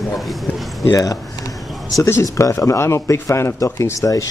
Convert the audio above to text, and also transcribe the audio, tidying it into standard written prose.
More people. Yeah. So this is perfect. I mean, I'm a big fan of docking stations.